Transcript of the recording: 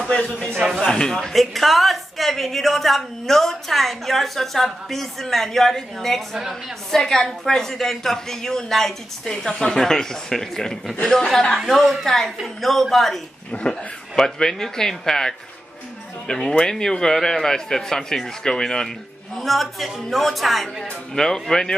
Plays with me sometimes, huh? Because, Kevin, you don't have no time. You are such a busy man. You are the next second president of the United States of America. Second. You don't have no time for nobody. But when you came back, when you realized that something is going on? Not no time. No, when you